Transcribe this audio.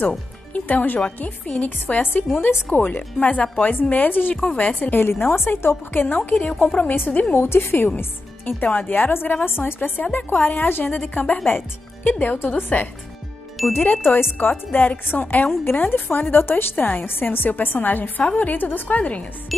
Então Joaquin Phoenix foi a segunda escolha, mas após meses de conversa ele não aceitou porque não queria o compromisso de multifilmes. Então adiaram as gravações para se adequarem à agenda de Cumberbatch. E deu tudo certo. O diretor Scott Derrickson é um grande fã de Doutor Estranho, sendo seu personagem favorito dos quadrinhos. E